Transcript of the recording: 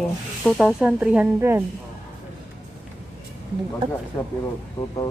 2,300. Baga siya pero 2,000.